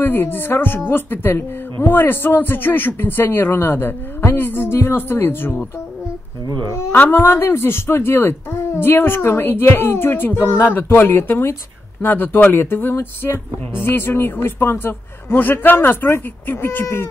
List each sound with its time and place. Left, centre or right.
0.0 s speech: left
6.9 s speech: left
16.8 s a sound: left